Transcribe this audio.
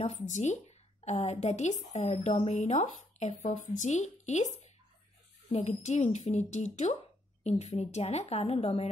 Of g, that is, domain of f of g is negative infinity to infinity ആണ്. കാരണം domain.